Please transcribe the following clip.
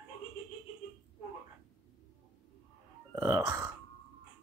Ugh.